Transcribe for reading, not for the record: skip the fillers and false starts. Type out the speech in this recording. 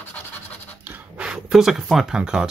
Feels like a £5 card.